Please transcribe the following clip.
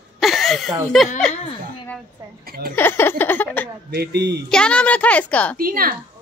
मेरा बच्चा है। बेटी। क्या नाम रखा है इसका? टीना।